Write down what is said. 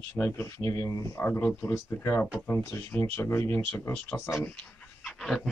Najpierw, nie wiem, agroturystykę, a potem coś większego i większego. Z czasem, jak